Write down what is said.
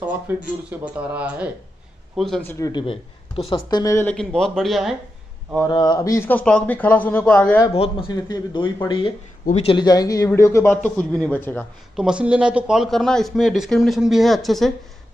1.25 feet दूर से बता रहा है फुल सेंसिटिविटी पे। तो सस्ते में भी लेकिन बहुत बढ़िया है। और अभी इसका स्टॉक भी खलास होने को आ गया है, बहुत मशीनें थी, अभी दो ही पड़ी है, वो भी चली जाएंगी। ये वीडियो के बाद तो कुछ भी नहीं बचेगा। तो मशीन लेना है तो कॉल करना, इसमें डिस्क्रिमिनेशन भी है अच्छे से।